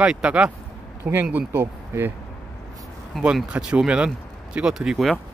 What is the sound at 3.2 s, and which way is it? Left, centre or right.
Speech, centre.